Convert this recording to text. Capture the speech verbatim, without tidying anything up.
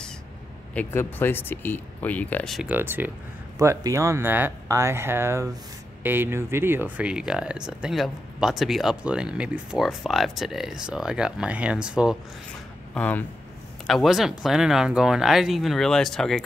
A good place to eat where you guys should go to. But beyond that, I have a new video for you guys. I think I'm about to be uploading maybe four or five today, so I got my hands full. Um, I wasn't planning on going. I didn't even realize Target